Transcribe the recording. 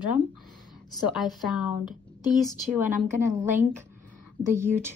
So I found these two, and I'm gonna link the YouTube.